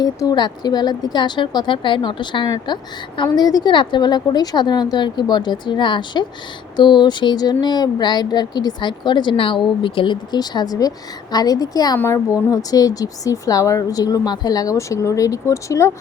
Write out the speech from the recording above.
যেহেতু রাত্রিবেলার দিকে আসার কথা, প্রায় 9টা 9:30, আমাদের এদিকে রাত্রেবেলা করেই সাধারণত আর কি বরযাত্রীরা আসে। তো সেই জন্যে ব্রাইড আর কি ডিসাইড করে যে না, ও বিকেলের দিকেই সাজবে। আর এদিকে আমার বোন হচ্ছে জিপসি ফ্লাওয়ার যেগুলো মাথায় লাগাবো সেগুলো রেডি করছিল।